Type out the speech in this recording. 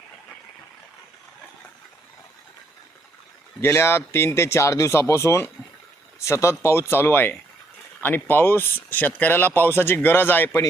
गेल्या 3 ते 4 दिवसापासून सतत पाऊस चालू आहे आणि पाऊस शेतकऱ्याला पावसाची गरज आहे, पण.